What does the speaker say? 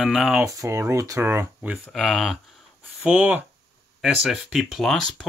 And now for router with 4 SFP plus